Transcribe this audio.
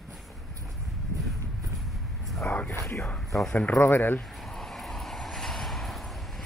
Ah, qué frío. Estamos en Romeral.